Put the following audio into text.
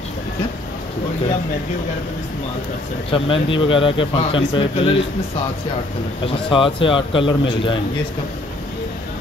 ठीक है। और ये आप मेहंदी वगैरह पे भी इस्तेमाल कर सकते हैं। अच्छा, मेहंदी वगैरह के फंक्शन पे भी। कलर इसमें 7 से 8 कलर। अच्छा, 7 से 8 कलर मिल जाएंगे। ये इसका।